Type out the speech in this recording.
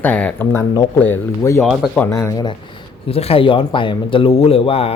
แต่กำนันนกเลย หรือว่าย้อนไปก่อนหน้านั้นก็ได้ คือถ้าใครย้อนไปมันจะรู้เลยว่า